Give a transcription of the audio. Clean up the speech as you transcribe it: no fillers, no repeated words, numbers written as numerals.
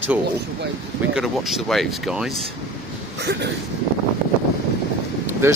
All. We've got to watch the waves, guys. There's